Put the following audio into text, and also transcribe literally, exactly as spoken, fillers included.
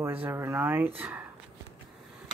Always overnight.